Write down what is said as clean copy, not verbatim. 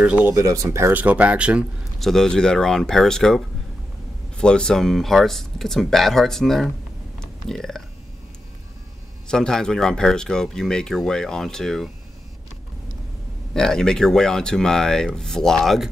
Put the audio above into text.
Here's a little bit of some Periscope action. So those of you that are on Periscope, float some hearts, get some bad hearts in there. Yeah. Sometimes when you're on Periscope, you make your way onto, my vlog.